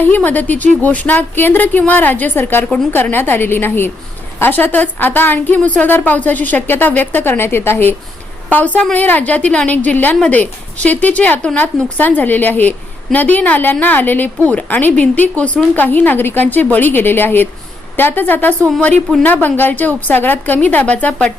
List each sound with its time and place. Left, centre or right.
0.2 s a woman's voice: left
8.4 s a woman's voice: left